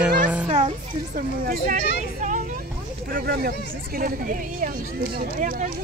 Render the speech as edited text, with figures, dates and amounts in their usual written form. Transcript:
Sağ olun. Program yapmışsınız. Gelelim.